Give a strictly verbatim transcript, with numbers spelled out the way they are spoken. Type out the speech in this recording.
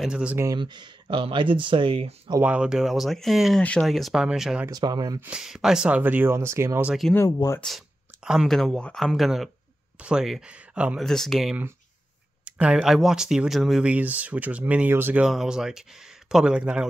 Into this game. Um, I did say a while ago, I was like, eh, should I get Spider-Man? Should I not get Spider-Man? I saw a video on this game. I was like, you know what? I'm gonna wa- I'm gonna play um, this game. I, I watched the original movies, which was many years ago, and I was like, probably like nine or